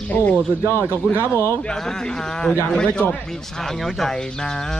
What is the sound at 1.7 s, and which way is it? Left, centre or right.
Speech, centre.